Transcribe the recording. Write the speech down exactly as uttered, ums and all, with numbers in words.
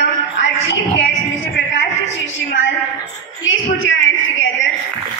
Our chief guest, Mister Prakash Shrishrimal. Please put your hands together.